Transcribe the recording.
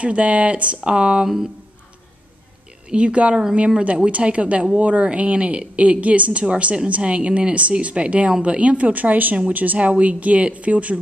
After that, you've got to remember that we take up that water and it gets into our septic tank and then it seeps back down. But infiltration, which is how we get filtered